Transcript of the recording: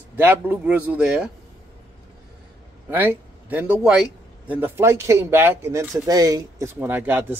That blue grizzle there, right? Then the white, then the flight came back, and then today is when I got this